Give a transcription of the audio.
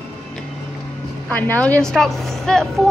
And now we're going to start the fourth.